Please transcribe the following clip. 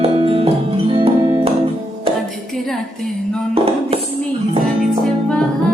আধেক রাতে ননদিনী জাগছে।